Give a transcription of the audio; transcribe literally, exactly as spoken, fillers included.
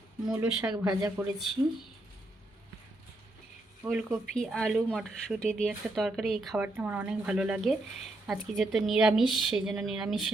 মূলো শাক ভাজা করেছি, ওলকপি, আলু, মটরশুঁটি দিয়ে একটা তরকারি। এই খাবারটা আমার অনেক ভালো লাগে। আজকে যেহেতু নিরামিষ, সেই জন্য নিরামিষ।